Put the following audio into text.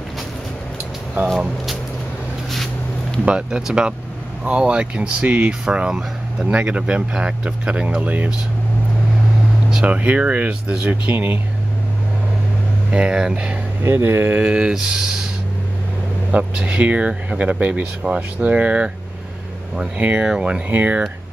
But that's about all I can see from the negative impact of cutting the leaves. So here is the zucchini, and it is up to here. I've got a baby squash there, one here, one here.